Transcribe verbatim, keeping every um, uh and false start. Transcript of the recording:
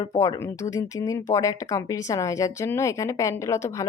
পর দুদিন তিন দিন পরে একটা কম্পিটিশান হয়, যার জন্য এখানে প্যান্ডেল অত ভালো।